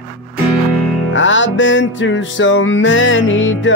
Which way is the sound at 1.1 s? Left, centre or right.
Left.